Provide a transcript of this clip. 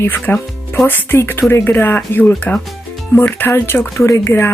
Liwka, Posti, który gra Julka, Mortalcio, który gra